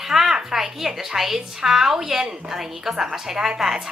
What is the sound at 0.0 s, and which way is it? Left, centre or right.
A woman's voice, centre.